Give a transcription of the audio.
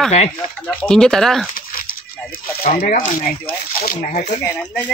Nhưng chết rồi đó. Còn cái gốc này, gốc này hơi cứng.